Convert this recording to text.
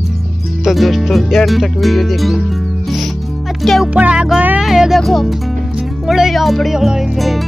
तो दोस्तों एंड तक वीडियो देखना। के ऊपर आ गए हैं, ये देखो बड़े।